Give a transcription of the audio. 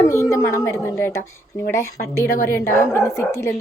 മീനിന്റെ മണം വരുന്നുണ്ട് കേട്ടോ. പിന്നെ ഇവിടെ പട്ടിയുടെ കുറേ ഉണ്ടാവും. പിന്നെ സിറ്റിയിൽ.